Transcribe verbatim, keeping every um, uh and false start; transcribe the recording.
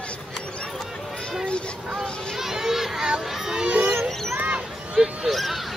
Six.